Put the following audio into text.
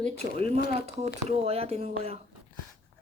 도대체 얼마나 더 들어와야 되는 거야?